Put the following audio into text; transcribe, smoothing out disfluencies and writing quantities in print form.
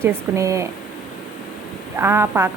చేసుకుని ఆ పాకం.